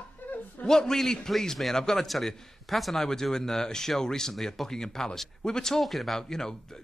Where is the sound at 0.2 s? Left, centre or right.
Left.